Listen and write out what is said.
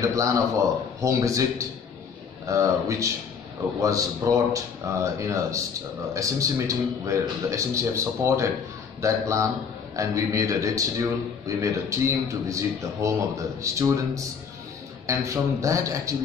The plan of a home visit, which was brought in a SMC meeting where the SMC have supported that plan, and we made a date schedule, we made a team to visit the home of the students, and from that activity.